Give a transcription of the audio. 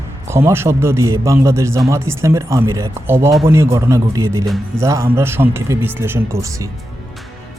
ক্ষমা শব্দ দিয়ে বাংলাদেশ জামাত ইসলামের আমির এক অভাবনীয় ঘটনা ঘটিয়ে দিলেন, যা আমরা সংক্ষেপে বিশ্লেষণ করছি।